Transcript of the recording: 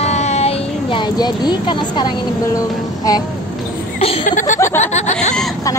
Ya, jadi karena sekarang ini belum karena